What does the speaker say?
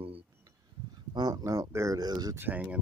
Oh, no, there it is. It's hanging.